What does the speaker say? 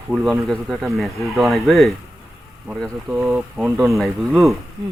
ফুলবানুর কাছে তো একটা মেসেজ দেওয়া লাগবে, আমার কাছে তো ফোন টোন নাই বুঝলু।